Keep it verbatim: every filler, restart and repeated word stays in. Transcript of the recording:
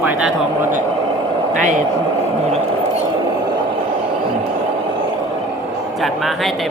ไฟใต้ท้องรถด้วย ใต้นี่ด้วย อืม จัดมาให้เต็ม